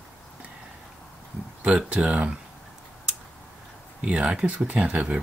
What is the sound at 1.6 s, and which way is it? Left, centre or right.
Speech, right.